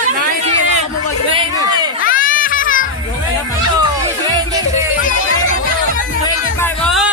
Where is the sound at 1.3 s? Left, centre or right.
Centre.